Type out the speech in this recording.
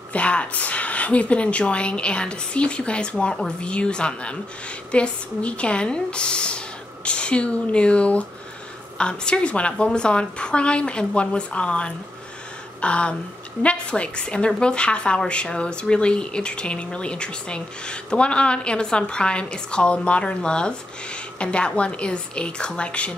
that we've been enjoying and see if you guys want reviews on them. This weekend, two new series went up. One was on Prime and one was on Netflix, and they're both half-hour shows, really entertaining, really interesting. The one on Amazon Prime is called Modern Love, and that one is a collection.